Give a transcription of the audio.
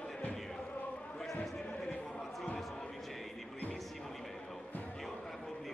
Questi istituti di formazione sono licei di primissimo livello che, oltre a fornire